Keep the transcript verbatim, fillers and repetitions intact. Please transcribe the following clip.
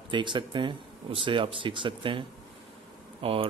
देख सकते हैं, उससे आप सीख सकते हैं। और।